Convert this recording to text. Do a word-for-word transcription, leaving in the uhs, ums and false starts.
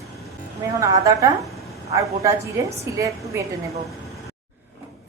আমি এখন আদাটা আর গোটা জিরে শিলে একটু বেটে নেব।